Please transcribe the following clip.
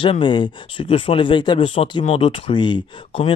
Jamais ce que sont les véritables sentiments d'autrui. Combien